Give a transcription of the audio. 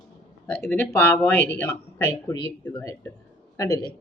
ഇതിന് പാകമായിരിക്കണം കൈക്കുഴി ഇതുമായിട്ട്. കണ്ടില്ലേ?